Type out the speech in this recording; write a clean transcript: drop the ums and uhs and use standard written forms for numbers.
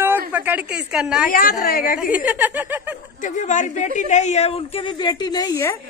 लोग पकड़ के इसका नाक याद रहेगा कि क्योंकि हमारी बेटी नहीं है, उनके भी बेटी नहीं है।